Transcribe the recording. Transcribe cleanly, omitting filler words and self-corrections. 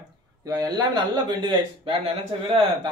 இது எல்லாமே நல்ல bend guys. Bad நினைச்ச விட.